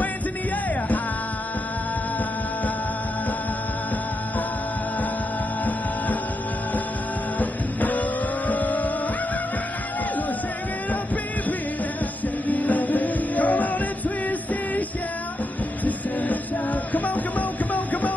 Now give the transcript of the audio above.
Hands in the air. Shake it up, baby. Come on and twist and shout. Come on, come on, come on, come on.